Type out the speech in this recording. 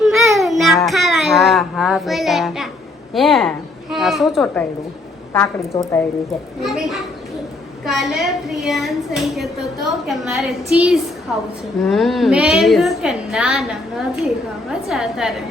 હા બેટા. હે, આ શું ચોટાડ્યું? કાકડી ચોટાડી છે. મમ્મી, કાલે પ્રિયાંશ એમ કહેતો હતો કે મારે ચીઝ ખાવું છે. મેં કીધું કે ના ના, નથી ખાવા છે અત્યારે.